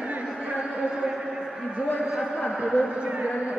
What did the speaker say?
Федеральный округ и Джоев Аслан, Приволжский федеральный.